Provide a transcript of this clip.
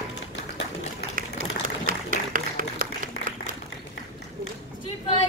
Street fight.